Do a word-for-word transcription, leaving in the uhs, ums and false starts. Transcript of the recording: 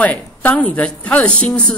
为当你的他的心思。